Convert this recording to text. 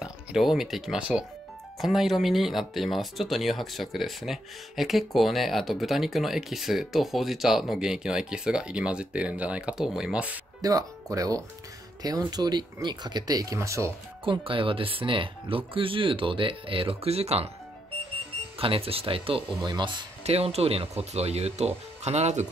色を見ていきましょう。こんな色味になっています。ちょっと乳白色ですね。結構ね、あと豚肉のエキスとほうじ茶の原液のエキスが入り混じっているんじゃないかと思います。では、これを低温調理にかけていきましょう。今回はですね、60度で6時間加熱したいと思います。低温調理のコツを言うと、必ず